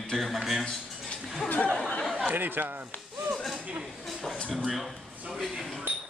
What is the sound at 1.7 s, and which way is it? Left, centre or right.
Chatter, left.